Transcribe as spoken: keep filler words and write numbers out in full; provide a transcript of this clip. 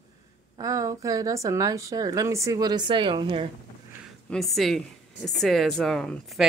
Oh, okay. That's a nice shirt. Let me see what it say on here. Let me see. It says, um,